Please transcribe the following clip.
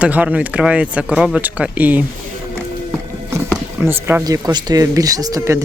Так гарно відкривається коробочка і насправді коштує більше 150.